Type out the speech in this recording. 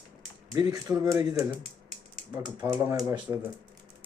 Bir iki tur böyle gidelim. Bakın parlamaya başladı.